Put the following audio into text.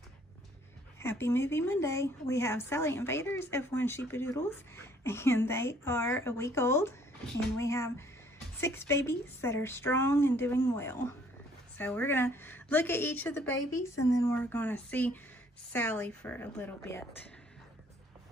Happy Movie Monday. We have Sally and Vader's F1 Sheepadoodles, and they are a week old, and we have 6 babies that are strong and doing well. So we're gonna look at each of the babies, and then we're gonna see Sally for a little bit.